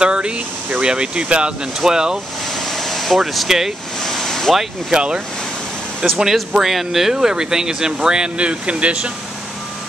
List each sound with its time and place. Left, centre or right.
0.0 s speech: right
2.5 s a sound: centre
3.2 s speech: centre
4.0 s vehicle: centre
4.9 s speech: centre
6.0 s speech: centre; by 9.1 s right